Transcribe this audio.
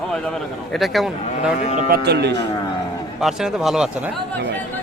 এটা কেমন মোটামুটি? 45। পার্সেন্টে তো ভালো বাচ্চা না?